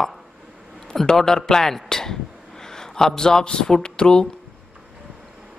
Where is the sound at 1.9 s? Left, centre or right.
Centre.